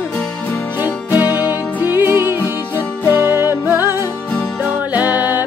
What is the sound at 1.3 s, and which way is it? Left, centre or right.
Music, right.